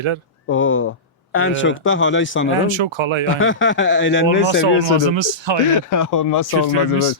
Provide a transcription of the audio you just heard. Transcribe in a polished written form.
Oo. En çok da halay sanırım. En çok halay aynen. Eğlenmeyi Olmazsa seviyorsunuz. olmazımız aynen. Olmazsa olmazımız.